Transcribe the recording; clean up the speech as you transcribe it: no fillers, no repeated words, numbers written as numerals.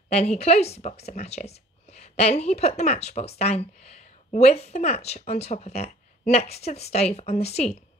Then he closed the box of matches. Then he put the matchbox down with the match on top of it, next to the stove on the seat.